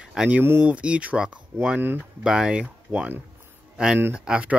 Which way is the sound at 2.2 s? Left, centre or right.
Centre.